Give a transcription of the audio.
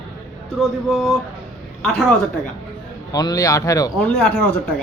মাত্র দিব 18,000 টাকা। অনলি 18? অনলি 18,000 টাকা।